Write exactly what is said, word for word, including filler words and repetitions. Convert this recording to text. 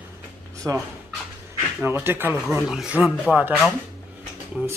So I'm gonna take a look around on the front part now.